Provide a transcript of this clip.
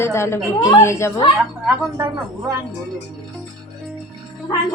তাহলে ঘুরতে নিয়ে যাব। এখন দেখ না ঘুরে।